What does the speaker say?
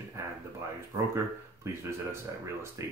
And the buyer's broker. Please visit us at realestate.